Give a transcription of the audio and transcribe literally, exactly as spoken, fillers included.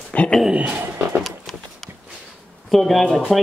So guys, I tried.